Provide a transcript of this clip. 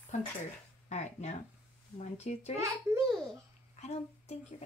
Punctured. All right, now. 1, 2, 3. Let me. I don't think you're